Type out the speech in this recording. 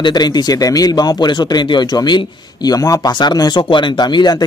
De 37.000, vamos por esos 38.000 y vamos a pasarnos esos 40.000 antes.